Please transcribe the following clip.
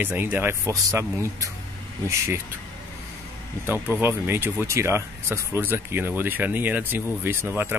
Ainda vai forçar muito o enxerto. Então provavelmente eu vou tirar essas flores aqui, não vou deixar nem ela desenvolver, senão vai atrapalhar.